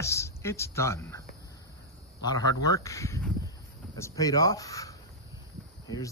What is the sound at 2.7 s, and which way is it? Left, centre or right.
A man's voice, centre.